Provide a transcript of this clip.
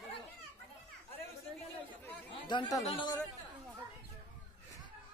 डंटा ले।